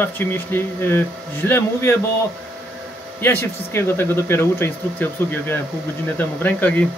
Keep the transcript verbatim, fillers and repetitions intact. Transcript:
Poprawcie mnie, jeśli y, źle mówię, bo ja się wszystkiego tego dopiero uczę. Instrukcję obsługi miałem pół godziny temu w rękach i